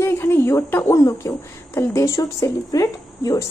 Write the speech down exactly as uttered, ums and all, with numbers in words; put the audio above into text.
এখানে ইয়োরটা অন্য কেউ, তাহলে they should celebrate yours.